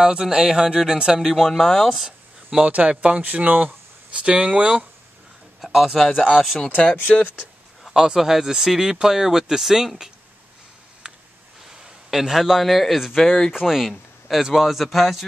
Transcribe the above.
871 miles. Multifunctional steering wheel. Also has an optional tap shift. Also has a CD player with the sync. And headliner is very clean, as well as the passenger.